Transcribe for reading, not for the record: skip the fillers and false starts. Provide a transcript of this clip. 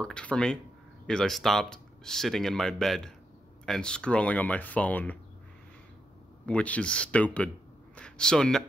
Worked for me is I stopped sitting in my bed and scrolling on my phone, which is stupid. So